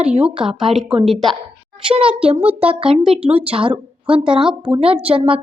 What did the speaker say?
ಕಾಪಾಡಿಕೊಂಡಿದ್ದ. ತಕ್ಷಣ ಕೆಮ್ಮುತ್ತಾ ಕಣ್ಬಿಟ್ಲು ಚಾರು. ಒಂಥರ ಪುನರ್ಜನ್ಮ.